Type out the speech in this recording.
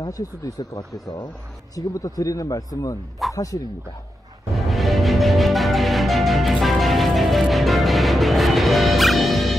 하실 수도 있을 것 같아서 지금부터 드리는 말씀은 사실입니다.